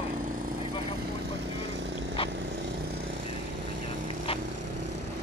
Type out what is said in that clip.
Hij was op mooi.